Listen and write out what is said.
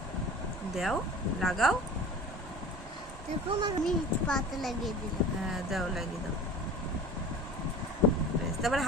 দাও, লাগাও। দেখো আমি পাতা লাগিয়ে দিলাম। হ্যাঁ, দাও, লাগিয়ে দাও। বেশ, তারপরে।